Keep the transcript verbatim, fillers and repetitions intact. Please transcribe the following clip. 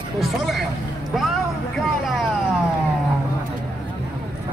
Soleh Bangkalan.